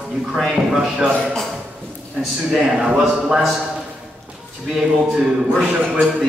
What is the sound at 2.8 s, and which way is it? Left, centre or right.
Speech, right.